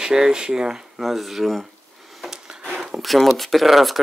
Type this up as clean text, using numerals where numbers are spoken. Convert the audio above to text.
Защищающие нажим. В общем, вот теперь расскажу.